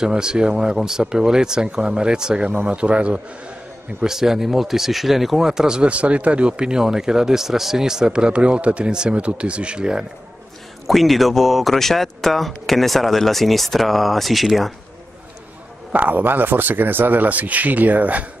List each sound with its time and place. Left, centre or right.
0.0 s a man's voice: centre
4.0 s speech: centre
10.9 s speech: centre
15.9 s speech: right